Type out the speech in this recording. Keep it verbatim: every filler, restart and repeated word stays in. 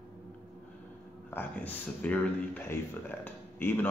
I can severely pay for that. Even though